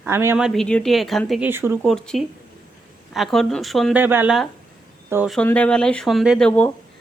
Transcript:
আমি আমার ভিডিওটি এখান থেকেই শুরু করছি। এখন সন্ধেবেলা, তো সন্ধেবেলায় সন্ধে দেবো।